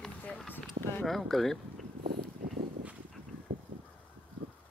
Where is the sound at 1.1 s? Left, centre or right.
Centre.